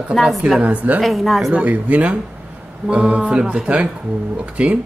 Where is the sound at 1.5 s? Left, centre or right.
Right.